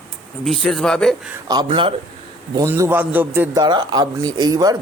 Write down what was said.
বিশেষভাবে আপনার বন্ধুবান্ধবদের দ্বারা আপনি এইবার।